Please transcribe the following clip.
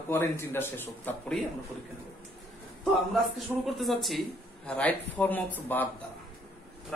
কোয়ারেন্টাইনটা শেষ হোক, তারপরেই আমরা পরীক্ষা নেব। তো আমরা আজকে শুরু করতে যাচ্ছি right form of verb দ্বারা।